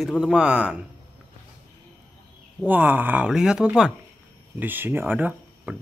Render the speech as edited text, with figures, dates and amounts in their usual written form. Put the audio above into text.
Teman-teman. Wow, lihat teman-teman. Di sini ada.